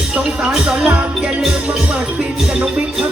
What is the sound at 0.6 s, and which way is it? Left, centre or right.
Music, right.